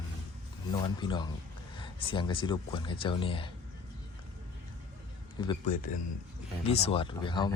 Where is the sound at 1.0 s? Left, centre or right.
Centre.